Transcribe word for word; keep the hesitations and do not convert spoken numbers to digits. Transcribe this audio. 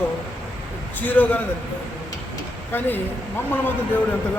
జీరోగానే చనిపోయారు. కానీ మమ్మల్ని మాత్రం దేవుడు ఎంతగానో.